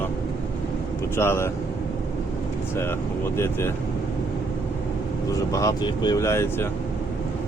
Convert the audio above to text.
Почали це водити. Дуже багато їх появляється.